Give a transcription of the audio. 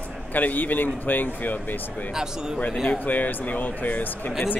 Kind of evening the playing field, basically. Absolutely. Where the new players and the old players can get